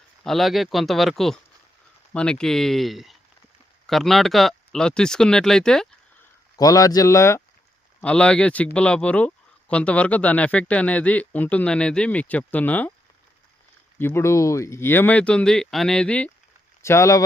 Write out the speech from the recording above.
అలాగే కొంతవరకు మనకి కర్ణాటకలో తీసుకున్నట్లయితే కోలార్ జిల్లా, అలాగే చిక్బలాపూరు కొంతవరకు దాని ఎఫెక్ట్ అనేది ఉంటుందనేది మీకు చెప్తున్నా. ఇప్పుడు ఏమవుతుంది అనేది చాలా.